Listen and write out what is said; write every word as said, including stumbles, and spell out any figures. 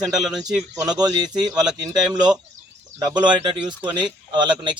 సెంటర్ల నుంచి కొనుగోలు చేసి వాళ్ళకి ఇన్ టైంలో డబ్బులు పడేటట్టు చూసుకొని వాళ్ళకు నెక్స్ట్.